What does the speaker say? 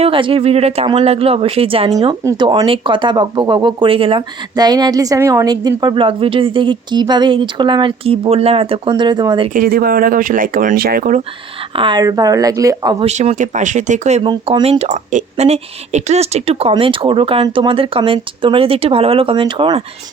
হোক, আজকের ভিডিওটা কেমন লাগলো অবশ্যই জানিও। তো অনেক কথা বকবক বকবক করে গেলাম, তাই না? অ্যাটলিস্ট আমি অনেক দিন পর ব্লগ ভিডিও দিতে গিয়ে কীভাবে এডিট করলাম আর কী বললাম এতক্ষণ ধরে তোমাদেরকে, যদি ভালো লাগে অবশ্যই like, comment, share করো। আর ভালো লাগলে অবশ্যই আমাকে পাশে থেকো এবং কমেন্ট, মানে একটু জাস্ট একটু কমেন্ট করো, কারণ তোমাদের কমেন্ট, তোমরা যদি একটু ভালো ভালো কমেন্ট করো না।